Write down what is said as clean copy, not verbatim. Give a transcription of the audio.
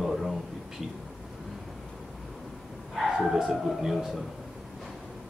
Around, it peaked. So that's a good news.